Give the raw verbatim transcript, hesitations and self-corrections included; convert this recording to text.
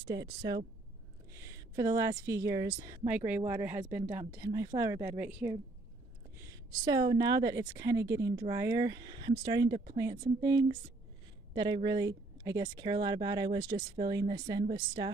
It. So for the last few years, my gray water has been dumped in my flower bed right here. So now that it's kind of getting drier, I'm starting to plant some things that I really, I guess, care a lot about. I was just filling this in with stuff.